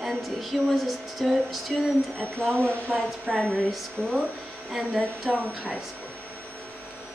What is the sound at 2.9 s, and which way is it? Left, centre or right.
Speech, centre.